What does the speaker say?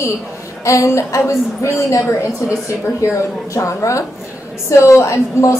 And I was really never into the superhero genre. So I most